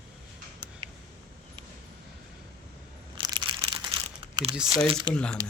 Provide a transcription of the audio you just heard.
ह्याची साईज पण लहान आहे.